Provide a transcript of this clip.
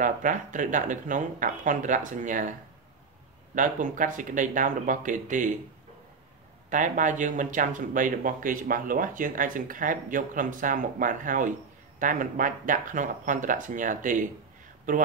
ប្រើប្រាស់ត្រូវដាក់នៅក្នុងអភន្តរសញ្ញា ដោយពុំកាត់សេចក្តីដើមរបស់គេទេ។ តែបើយើងមិនចាំសម្ដីរបស់គេច្បាស់លាស់ យើងអាចសង្ខេបយកខ្លឹមសារមកបានហើយ តែមិនបាច់ដាក់ក្នុងអភន្តរសញ្ញាទេ ព្រោះ។